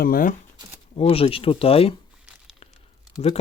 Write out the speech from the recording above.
Możemy użyć tutaj.